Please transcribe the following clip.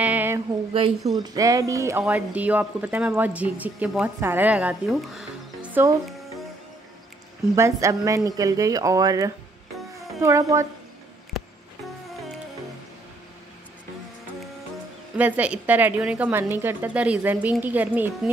मैं हो गई हूँ रेडी। और डियो आपको पता है मैं बहुत झीक झीक के बहुत सारा लगाती हूँ। सो बस अब मैं निकल गई और थोड़ा बहुत वैसे इतना रेडी होने का मन नहीं करता था, रीज़न भी इनकी गर्मी इतनी।